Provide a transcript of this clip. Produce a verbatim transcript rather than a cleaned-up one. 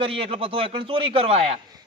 કરીએ એટલે પછી એકણ ચોરી કરવા આયા.